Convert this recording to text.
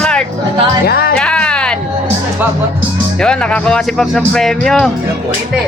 Heart. Yan. Yan. Yun, nakakuha si Pops ng premyo.